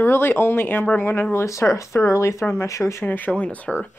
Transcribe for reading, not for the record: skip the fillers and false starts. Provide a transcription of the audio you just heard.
The really only Amber I'm going to really start thoroughly throwing my Shoshin and showing is her.